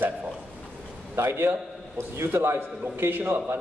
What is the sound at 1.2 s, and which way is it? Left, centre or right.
A man's voice, right.